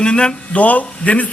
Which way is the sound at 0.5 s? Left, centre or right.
Left.